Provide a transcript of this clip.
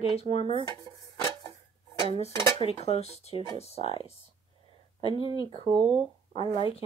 Gazewarmer. And this is pretty close to his size. But isn't he cool? I like him.